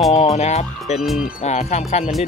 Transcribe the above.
นะครับ เป็นข้ามขั้นมานิด